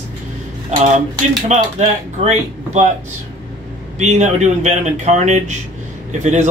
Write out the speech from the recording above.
Didn't come out that great, but being that we're doing Venom and Carnage, if it is a